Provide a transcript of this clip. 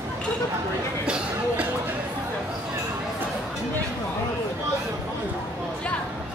Yeah.